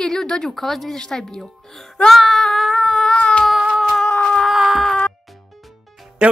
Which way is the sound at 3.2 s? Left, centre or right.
Left.